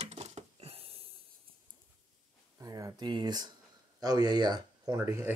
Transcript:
I got these. Oh, yeah, yeah. Hornady.